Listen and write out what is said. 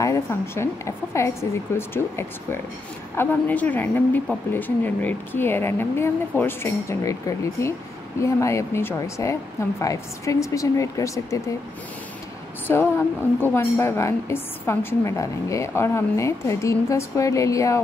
By the function f of x is equals to x square. अब हमने जो randomly population generate की है, रैंडमली हमने 4 स्ट्रिंग्स जनरेट कर ली थी, ये हमारी अपनी चॉइस है, हम 5 स्ट्रिंग्स भी जनरेट कर सकते थे। सो हम उनको one by one इस फंक्शन में डालेंगे और हमने 13 का स्क्वायर ले लिया।